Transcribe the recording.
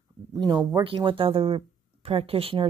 You know, working with other practitioners.